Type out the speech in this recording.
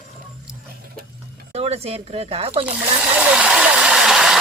அதோடு சேர்க்கிறதுக்காக கொஞ்சம் மிளகாய்.